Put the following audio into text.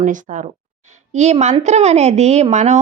గమనిస్తారు. ఈ మంత్రం అనేది మనం